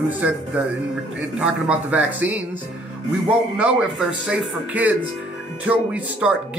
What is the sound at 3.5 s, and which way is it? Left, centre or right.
Speech, centre.